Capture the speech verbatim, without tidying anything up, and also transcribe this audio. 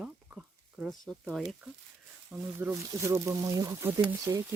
Жабка, красота яка. А ну зроб- зробимо його, подивимося, який.